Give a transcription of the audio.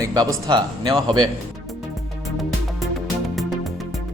ব্যবস্থা নেওয়া হবে।